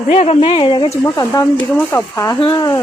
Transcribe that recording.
Twb yog koj me, koj tsis muab kom ntau, koj muab 10 phav.